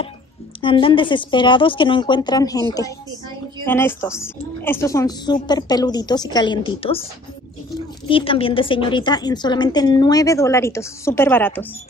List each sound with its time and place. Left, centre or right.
0.6 s a woman's voice: centre
8.1 s a woman's voice: centre